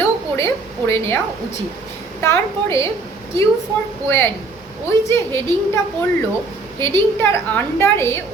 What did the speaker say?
করে পড়ে নেওয়া উচিত। তারপরে Q for query, ওই যে হেডিংটা পড়লো, হেডিংটার আন্ডারে।